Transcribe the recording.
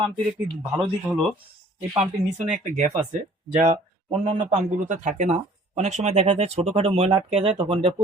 পাম্পটির একটি ভালো দিক হলো এই পাম্পটির নিচনে একটা গ্যাপ আছে, যা অন্য অন্য পাম্পগুলোতে থাকে না। অনেক সময় দেখা যায় ছোটখাটো ময়লা আটকে যায়, তখন এটা।